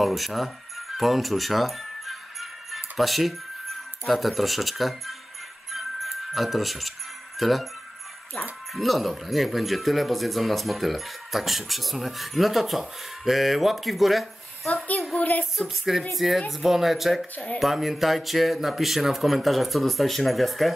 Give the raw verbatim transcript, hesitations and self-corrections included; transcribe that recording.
Olusia, Ponczusia, Pasi, tatę troszeczkę, a troszeczkę. Tyle? Tak. No dobra, niech będzie tyle, bo zjedzą nas motyle. Tak się przesunę. No to co? E, łapki w górę. Łapki w górę, subskrypcje, dzwoneczek. Pamiętajcie, napiszcie nam w komentarzach, co dostaliście na gwiazdkę.